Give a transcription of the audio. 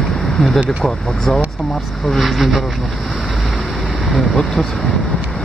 Недалеко от вокзала Самарского железнодорожного. И вот тут.